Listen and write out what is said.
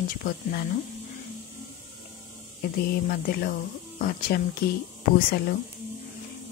చూపించిపోతున్నాను. ఇది మధ్యలో చమ్కీ పూసలు.